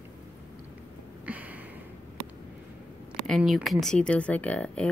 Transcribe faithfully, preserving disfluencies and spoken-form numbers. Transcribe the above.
And you can see there's like a